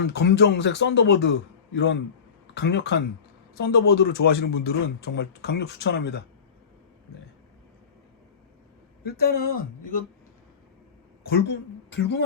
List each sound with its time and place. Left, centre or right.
0.0 s a man's voice: left
9.0 s a man's voice: left
11.3 s speech: left